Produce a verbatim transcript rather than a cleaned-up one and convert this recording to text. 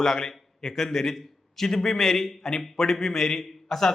लागले. एकंदरीत चित भी मेरी आणि पट भी मेरी असा.